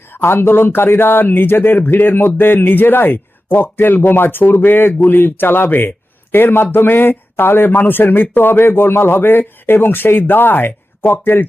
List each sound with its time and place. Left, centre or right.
0.1 s speech: left